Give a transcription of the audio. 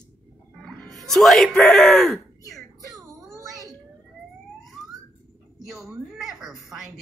Sweeper! You're too late. You'll never find